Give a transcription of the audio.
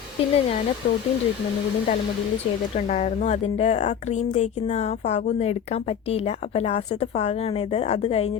പിന്നെ ഞാൻ protein treatment കൂടിയും തലമുടിയിൽ ചെയ്തിട്ടുണ്ടായിരുന്നു. അതിന്റെ ആ ക്രീം തേക്കുന്ന ആ ഭാഗമൊന്നും എടുക്കാൻ പറ്റിയില്ല. അപ്പോൾ ലാസ്റ്റത്തെ ഭാഗമാണിത്. അത് കഴിഞ്ഞിട്ട്.